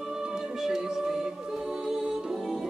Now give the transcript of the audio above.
Еще есть.